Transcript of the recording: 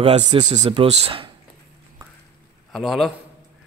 Guys, this is Bruce. Hello, hello.